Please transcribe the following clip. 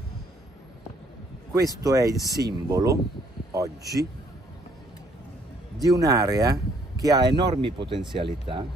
Questo è il simbolo, oggi, di un'area che ha enormi potenzialità.